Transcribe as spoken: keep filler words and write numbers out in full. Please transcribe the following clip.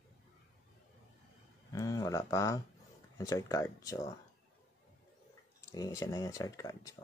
Hmm, wala pa. Insert card. So, yung isa na insert card. So,